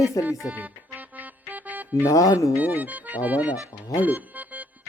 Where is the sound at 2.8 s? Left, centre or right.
Right.